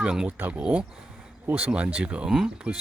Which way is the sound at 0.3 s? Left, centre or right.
Right.